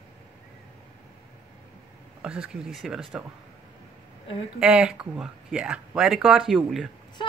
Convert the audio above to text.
Og så skal vi lige se, hvad der står. Agurk. Agurk, ja. Hvor er det godt, Julie. Så.